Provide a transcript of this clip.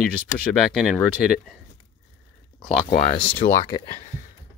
You just push it back in and rotate it clockwise to lock it.